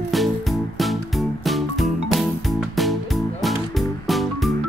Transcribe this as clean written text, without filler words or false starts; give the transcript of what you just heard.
Good girl.